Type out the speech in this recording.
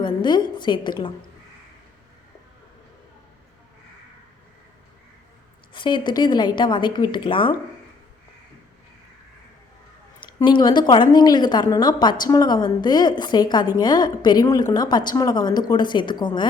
வந்து சேர்த்துக்கலாம். சேர்த்துட்டு இது லைட்டாக வதக்கி விட்டுக்கலாம். நீங்கள் வந்து குழந்தைங்களுக்கு தரணுன்னா பச்சை மிளகா வந்து சேர்க்காதீங்க. பெரியவங்களுக்குன்னா பச்சை மிளகா வந்து கூட சேர்த்துக்கோங்க.